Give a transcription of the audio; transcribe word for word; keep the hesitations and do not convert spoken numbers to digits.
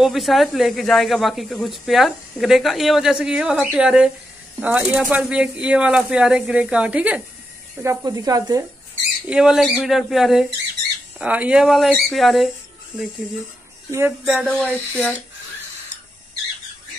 वो भी शायद लेके जाएगा बाकी का कुछ प्यार ग्रे का। ये जैसे कि ये वाला प्यार है, यहाँ पर भी एक ये वाला प्यार है ग्रे का, ठीक है। तो आपको दिखाते हैं। ये वाला एक ब्रीडर प्यार है, ये वाला एक प्यार है, देख लीजिए, ये बैठा हुआ एक प्यार।